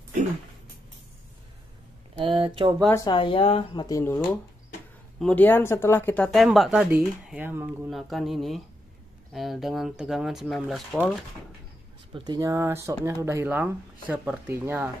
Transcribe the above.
Coba saya matiin dulu. Kemudian setelah kita tembak tadi ya menggunakan ini dengan tegangan 19 volt, sepertinya shortnya sudah hilang sepertinya.